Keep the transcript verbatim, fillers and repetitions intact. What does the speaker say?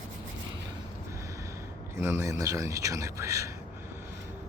І на неї, на жаль, нічого не пише.